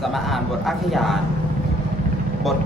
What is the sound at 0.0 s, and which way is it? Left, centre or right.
Speech, centre.